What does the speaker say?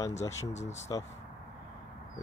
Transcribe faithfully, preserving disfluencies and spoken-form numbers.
Transitions and stuff.